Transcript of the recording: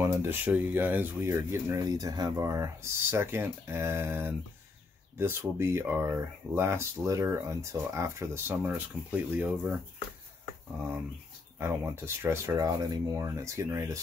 Wanted to show you guys, we are getting ready to have our second, and this will be our last litter until after the summer is completely over. I don't want to stress her out anymore, and it's getting ready to